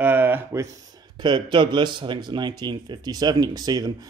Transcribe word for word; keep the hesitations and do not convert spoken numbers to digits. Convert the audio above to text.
Uh, with Kirk Douglas, I think it was nineteen fifty-seven. You can see them.